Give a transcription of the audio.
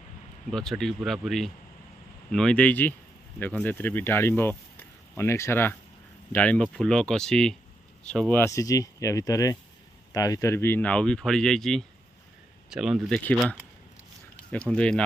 ଗଛଟିକୁ ପୁରାପୁରି ନୋଇ ଦେଇଛି। ଦେଖନ୍ତୁ, ଏଥିରେ ବି ଡାଳିମ୍ବ, ଅନେକ ସାରା ଡାଳିମ୍ବ ଫୁଲ କଷି ସବୁ ଆସିଛି ୟା ଭିତରେ। ତା ଭିତରେ ବି ନାଉ ବି ଫଳି ଯାଇଛି। ଚାଲନ୍ତୁ ଦେଖିବା। ଦେଖନ୍ତୁ, ଏ।